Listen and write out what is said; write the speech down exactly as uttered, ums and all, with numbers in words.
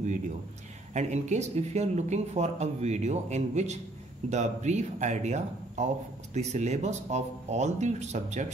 Video. And in case if you are looking for a video in which the brief idea of the syllabus of all the subjects.